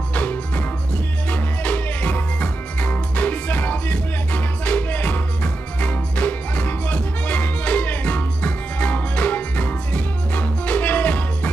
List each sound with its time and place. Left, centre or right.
0.1 s music: left